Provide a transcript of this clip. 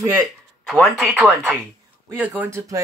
Hit 2020. We are going to play.